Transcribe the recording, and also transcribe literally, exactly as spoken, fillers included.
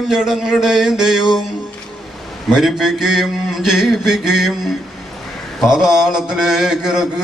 ജഡങ്ങളുടെയും ദൈവവും മരിപ്പിക്കുകയും ജീവിപ്പിക്കുകയും പാതാളത്തിലേക്ക് ഇറക്കുക.